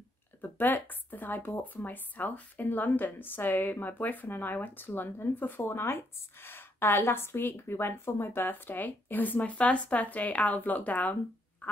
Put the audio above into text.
The books that I bought for myself in London. So my boyfriend and I went to London for 4 nights. Last week we went for my birthday. It was my first birthday out of lockdown.